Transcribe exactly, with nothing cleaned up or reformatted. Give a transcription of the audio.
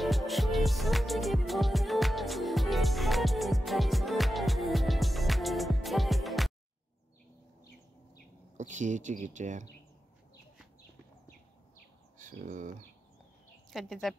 Show you something, give you more than words. Heaven is a place on earth and I will take. Okay, chikitela. So. Ka.